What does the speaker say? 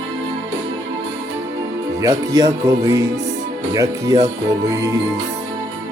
Як я колись, як я колись.